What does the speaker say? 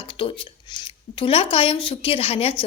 लागतोच. तुला कायम सुखी राहण्याचं.